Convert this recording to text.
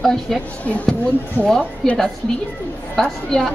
Euch jetzt den Ton vor für das Lied, was ihr